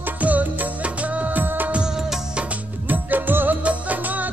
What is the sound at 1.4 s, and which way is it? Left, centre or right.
Music of bollywood, right.